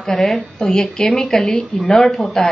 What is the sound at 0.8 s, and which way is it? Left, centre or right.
A woman's voice, centre.